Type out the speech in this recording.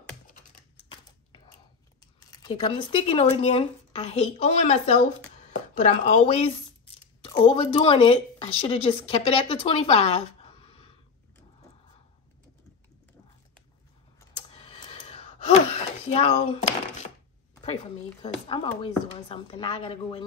Here comes the sticky note again. I hate owing myself, but I'm always overdoing it. I should have just kept it at the 25. Y'all, pray for me because I'm always doing something. Now I got to go in.